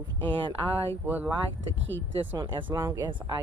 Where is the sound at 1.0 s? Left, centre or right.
Centre.